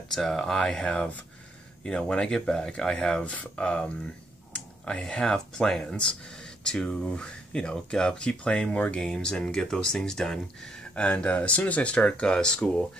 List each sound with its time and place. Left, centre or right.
0.1 s speech: centre
4.5 s a sound: left
4.9 s speech: centre